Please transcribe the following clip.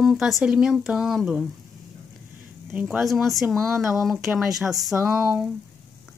Não tá se alimentando. Tem quase uma semana, ela não quer mais ração.